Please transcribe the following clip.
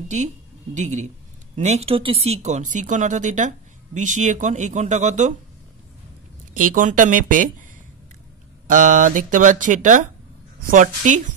Degree. Next হচ্ছে C কোণ। C কোণ অর্থাৎ এটা বিসিএ কোণ, এই কোণটা কত? এই কোণটা মেপে দেখতে পাচ্ছি এটা 40।